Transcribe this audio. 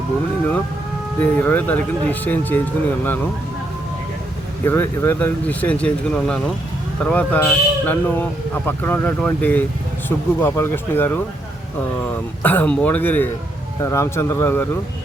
భూమిని నేను 20 తారీఖున రిజిస్ట్రేషన్ చేయించుకుని ఉన్నాను. 20 తారీఖున రిజిస్ట్రేషన్ చేయించుకుని ఉన్నాను. తర్వాత నన్ను ఆ పక్కన ఉన్నటువంటి సుగ్గు గోపాలకృష్ణ గారు, భువనగిరి రామచంద్రరావు గారు,